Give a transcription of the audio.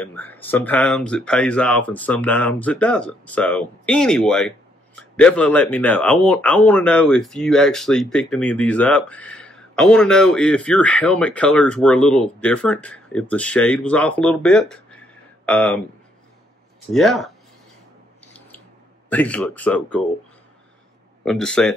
sometimes it pays off and sometimes it doesn't. So anyway, definitely let me know. I want to know if you actually picked any of these up. I want to know if your helmet colors were a little different, if the shade was off a little bit. Yeah. These look so cool. I'm just saying.